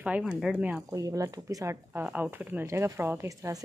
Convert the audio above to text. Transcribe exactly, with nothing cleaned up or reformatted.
Five hundred में आपको ये वाला to piece outfit मिल जाएगा, फ्रॉक इस तरह से।